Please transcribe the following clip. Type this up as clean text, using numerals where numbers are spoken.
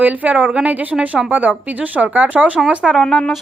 Welfare অর্গানাইজেশনের সম্পাদক পীযূষ সরকার সহ সংস্থার অন্যান্য।